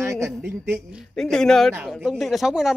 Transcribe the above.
Cần Đinh Tỵ. Đinh Tỵ là 60 năm.